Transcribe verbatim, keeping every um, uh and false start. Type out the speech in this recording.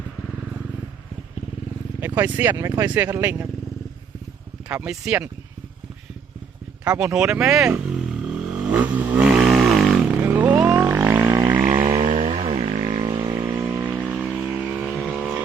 ไม่ค่อยเซียน ไม่ค่อยเซียนคันเร่งครับ ขับไม่เซียน ขับโหดๆได้ไหม โอ้